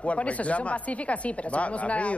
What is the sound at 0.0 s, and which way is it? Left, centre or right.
Speech, left.